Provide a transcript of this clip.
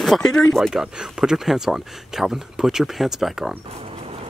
Spider? Oh my God. Put your pants on. Calvin, put your pants back on.